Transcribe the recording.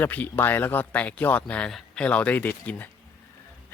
จะผลิใบแล้วก็แตกยอดมาให้เราได้เด็ดกิน